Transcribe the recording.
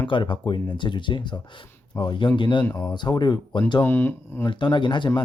평가를 받고 있는 제주지. 그래서 이 경기는 서울이 원정을 떠나긴 하지만.